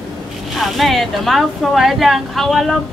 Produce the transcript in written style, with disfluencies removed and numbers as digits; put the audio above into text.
Ah, mɛyɛ dɛm afrɛ wo a ɛdɛ anka wala.